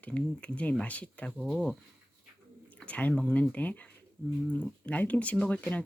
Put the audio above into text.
굉장히 맛있다고 잘 먹는데 날김치 먹을 때는.